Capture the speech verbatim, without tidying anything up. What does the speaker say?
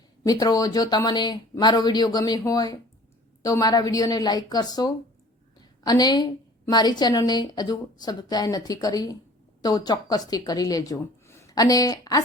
મિત્રો, જો તમને મારો વિડીયો ગમ્યો હોય તો મારા વિડીયોને લાઈક કરશો અને મારી ચેનલને હજુ સબસ્ક્રાઈબ નથી કરી તો ચોક્કસથી કરી લેજો અને આ.